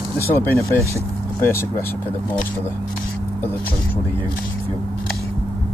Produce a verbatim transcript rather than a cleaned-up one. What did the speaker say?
This will have been a basic, a basic recipe that most of the other troops would have used if you.